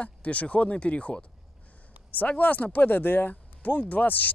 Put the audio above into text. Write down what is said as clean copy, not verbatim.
Пешеходный переход. Согласно ПДД, пункт 24.